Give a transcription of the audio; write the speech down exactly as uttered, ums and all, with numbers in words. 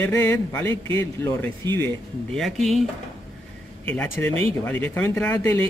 Red, ¿vale? Que lo recibe de aquí, el H D M I que va directamente a la tele.